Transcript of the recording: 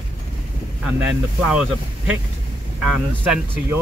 And then the flowers are picked and sent to your